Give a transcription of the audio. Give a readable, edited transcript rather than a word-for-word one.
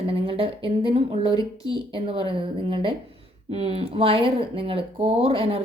നിങ്ങളുടെ എന്തിനും ഉള്ള ഒരു കീ എന്ന് പറയുന്നത് നിങ്ങളുടെ വയറ്, നിങ്ങൾ കോർ എനർജി.